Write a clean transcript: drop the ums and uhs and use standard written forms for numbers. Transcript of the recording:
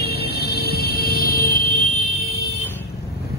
(no speech)